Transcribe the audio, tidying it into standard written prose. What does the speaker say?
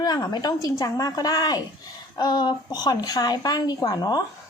รื่องอ่ะไม่ต้องจริงจังมากก็ได้ ผ่อนคลายบ้างดีกว่าเนาะ